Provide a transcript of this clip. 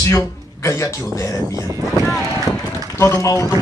Ũcio Ngai akĩũtheremia tondũ maũndũ.